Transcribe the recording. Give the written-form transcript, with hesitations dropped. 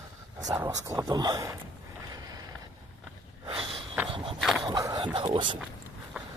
За розкладом. На осінь.